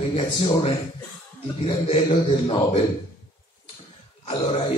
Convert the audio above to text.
Premiazione di Pirandello e del Nobel. Allora.